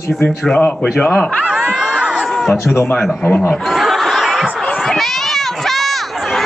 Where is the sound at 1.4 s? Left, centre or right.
Centre.